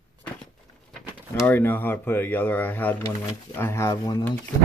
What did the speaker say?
I already know how to put it together. I have one like this.